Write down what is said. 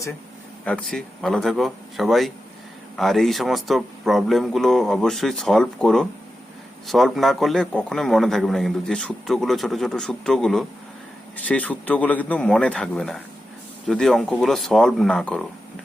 রাখছি, ভালো থেকো সবাই। আর এই সমস্ত প্রবলেমগুলো অবশ্যই সলভ করো। সলভ না করলে কখনোই মনে থাকবে না কিন্তু, যে সূত্রগুলো, ছোট ছোট সূত্রগুলো, সেই সূত্রগুলো কিন্তু মনে থাকবে না যদি অঙ্কগুলো সলভ না করো।